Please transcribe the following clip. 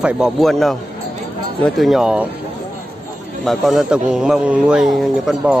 Phải bỏ buôn đâu, nuôi từ nhỏ. Bà con dân tộc Mông nuôi những con bò.